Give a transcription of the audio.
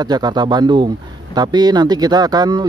Jakarta-Bandung. Tapi nanti kita akan